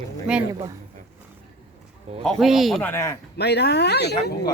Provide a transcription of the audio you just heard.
แม่นอยู่บ่ ขอหน่อยนะ ไม่ได้ ทักผมก่อน.